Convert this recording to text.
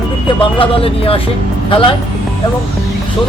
বাংলা দলে নিয়ে আসে খেলায় এবং।